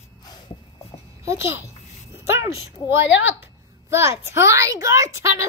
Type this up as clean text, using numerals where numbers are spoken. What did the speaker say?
Okay, first one up, the Tiger.